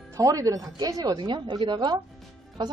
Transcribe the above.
덩어리들은 다 깨지거든요. 여기다가.